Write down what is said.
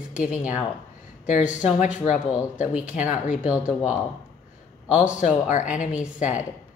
Giving out. There is so much rubble that we cannot rebuild the wall. Also, our enemies said,